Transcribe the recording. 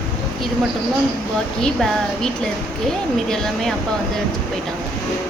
இது மட்டும்தான் பாக்கி வீட்டில் இருக்குது. மீதி எல்லாமே அப்பா வந்து எடுத்துகிட்டு போயிட்டாங்க.